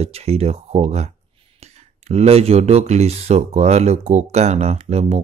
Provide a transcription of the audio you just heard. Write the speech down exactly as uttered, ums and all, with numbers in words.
ချီတဲ့ခေါ်ကလေဂျိုဒိုကလီဆိုကွာလေကိုကန်နော်လေမို။